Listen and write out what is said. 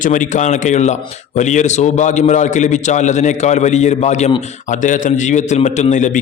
മരിക്കാനൊക്കെയുള്ള വലിയൊരു സൗഭാഗ്യം ഒരാൾക്ക് ലഭിച്ചാൽ അതിനേക്കാൾ വലിയൊരു ഭാഗ്യം അദ്ദേഹത്തിന് ജീവിതത്തിൽ മറ്റൊന്ന്.